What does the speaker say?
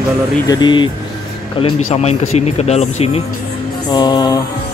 Galeri, jadi kalian bisa main ke sini, ke dalam sini.